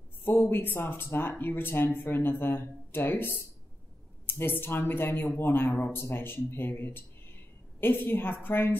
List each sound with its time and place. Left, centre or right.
0.2 s speech: left